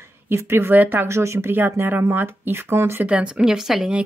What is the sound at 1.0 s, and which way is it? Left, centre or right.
Speech, right.